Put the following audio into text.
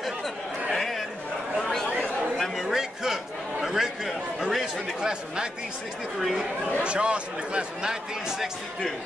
And Marie Cook. Marie Cook. Marie's from the class of 1963. Charles from the class of 1962.